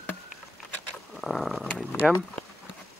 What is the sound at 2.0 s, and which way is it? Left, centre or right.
Speech, centre.